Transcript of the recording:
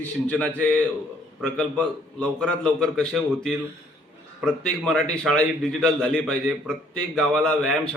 सिंचनाचे प्रकल्प लवकरात लवकर कसे होतील, प्रत्येक मराठी शाळा ही डिजिटल झाली पाहिजे, प्रत्येक गावाला व्यायामशाळा.